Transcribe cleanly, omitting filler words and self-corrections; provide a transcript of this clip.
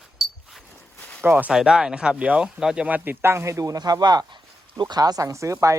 ก็ใส่ได้นะครับ เดี๋ยวเราจะมาติดตั้งให้ดูนะครับว่า ลูกค้าสั่งซื้อไป